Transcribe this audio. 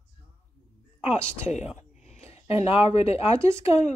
oxtail. And I just got